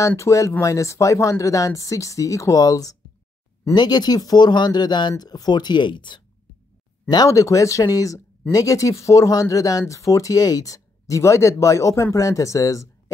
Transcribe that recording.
12 minus 560 equals negative 448. Now the question is negative 448 divided by open parentheses.